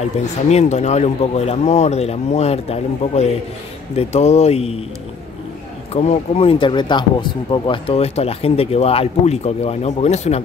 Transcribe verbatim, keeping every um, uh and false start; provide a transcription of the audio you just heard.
Al pensamiento, ¿no? Habla un poco del amor, de la muerte, habla un poco de, de todo y, y cómo, cómo lo interpretás vos un poco a todo esto, a la gente que va, al público que va, ¿no? Porque no es una